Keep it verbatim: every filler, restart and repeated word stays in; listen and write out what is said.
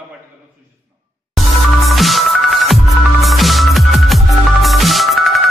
Party తరఫున సూచిస్తున్నాం.